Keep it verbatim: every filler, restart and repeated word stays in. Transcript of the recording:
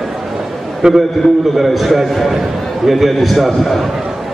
Βέβαια τιμούμε τον Καραϊσκάκη γιατί αντιστάθηκε.